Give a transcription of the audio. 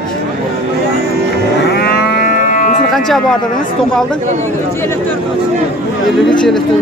Bunisini qancha bor dedingiz? To'qoldi? 53 54.